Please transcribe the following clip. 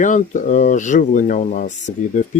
Живлення у нас від FPV.